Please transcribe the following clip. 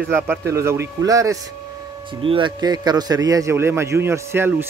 Es la parte de los auriculares. Sin duda que Carrocería Yaulema Junior se ha lucido.